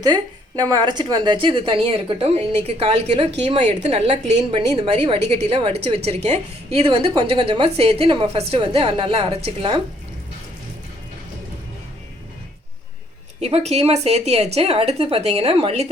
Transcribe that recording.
நம்ம அரைச்சிட்டு வந்தாச்சு. இது தனியாக இருக்கட்டும். இன்றைக்கி 1/4 கிலோ கீமா எடுத்து நல்லா க்ளீன் பண்ணி இந்த மாதிரி வடிகட்டியில் வடித்து வச்சுருக்கேன். இது வந்து கொஞ்சம் கொஞ்சமாக சேர்த்து நம்ம ஃபஸ்ட்டு வந்து நல்லா அரைச்சிக்கலாம். இப்போ கீமா சேர்த்தியாச்சு. அடுத்து பார்த்திங்கன்னா மல்லி.